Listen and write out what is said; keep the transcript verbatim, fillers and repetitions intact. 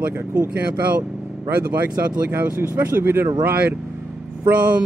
Like a cool camp out, ride the bikes out to Lake Havasu, especially if we did a ride from